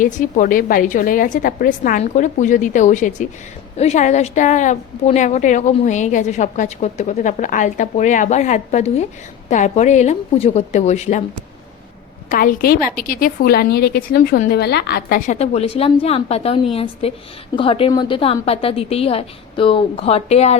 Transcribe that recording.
দিয়েছি, পরে বাড়ি চলে গেছে। তারপরে স্নান করে পুজো দিতে বসেছি। ওই 10:30 10:45 এরকম হয়ে গেছে সব কাজ করতে করতে। তারপরে আলতা পরে আবার হাত পা ধুয়ে তারপরে এলাম, পুজো করতে বসলাম। কালকেই বাপিকে দিয়ে ফুল আনিয়ে রেখেছিলাম সন্ধেবেলা, আর তার সাথে বলেছিলাম যে আম পাতাও নিয়ে আসতে। ঘটের মধ্যে তো আম পাতা দিতেই হয়, তো ঘটে আর।